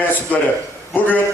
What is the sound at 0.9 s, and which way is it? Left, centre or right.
Speech, left.